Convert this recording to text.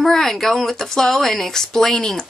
And going with the flow and explaining